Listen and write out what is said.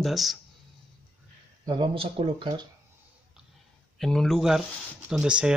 Las vamos a colocar en un lugar donde sea.